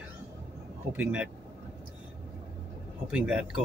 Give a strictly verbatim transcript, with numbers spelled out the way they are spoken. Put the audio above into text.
Hoping that, hoping that goes.